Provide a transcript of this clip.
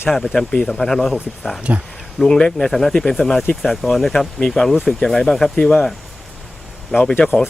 ชาติประจำปี 2563 ลุงเล็กในฐานะที่เป็นสมาชิกสหกรณ์นะครับ มีความรู้สึกอย่างไรบ้างครับที่ว่า เราเป็นเจ้าของ